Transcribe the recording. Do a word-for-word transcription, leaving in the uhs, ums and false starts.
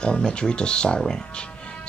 Elementary to Cy Ranch.